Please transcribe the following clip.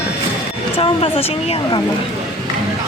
처음 봐서 신기한가 봐.